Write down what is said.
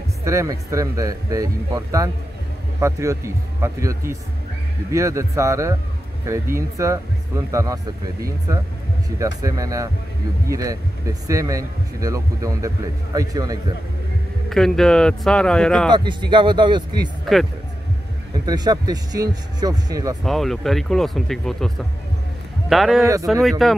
Extrem, extrem de important, patriotism. Patriotism, iubire de țară, credință, sfânta noastră credință și de asemenea iubire de semeni și de locul de unde pleci. Aici e un exemplu. Când țara era... Cât va câștiga, vă dau eu scris. Cât? Între 75 și 85%. Aoleu, periculos un pic votul ăsta. Dar să nu uităm.